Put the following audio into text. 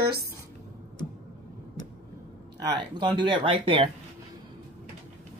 All right, we're gonna do that right there.